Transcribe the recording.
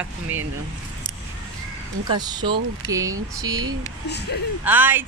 Comendo um cachorro quente. Ai,